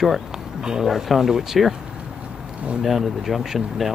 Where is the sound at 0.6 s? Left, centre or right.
Centre.